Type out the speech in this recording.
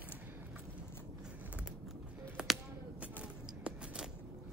There's a lot of.